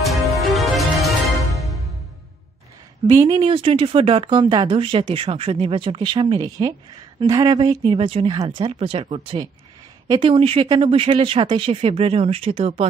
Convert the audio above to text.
bnews24.com দ্বাদশ জাতীয় সংসদ নির্বাচনকে সামনে রেখে ধারাবাহিক নির্বাচনী হালচাল প্রচার করছে। এতে 1991 সালের 27শে ফেব্রুয়ারি অনুষ্ঠিত।